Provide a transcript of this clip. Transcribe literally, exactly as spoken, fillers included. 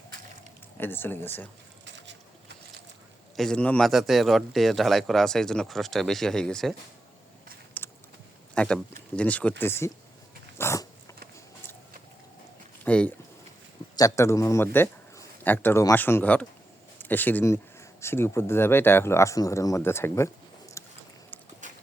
এই যে চলে গেছে। এই জন্য মাথাতে রড দিয়ে ঢালাই করা আছে, এই জন্য খরচটা বেশি হয়ে গেছে। একটা জিনিস করতেছি, এই চারটা রুমের মধ্যে একটা রুম আসন ঘর, এই সিঁড়ি সিঁড়ি উপর দিয়ে যাবে, এটা হলো আসন ঘরের মধ্যে থাকবে।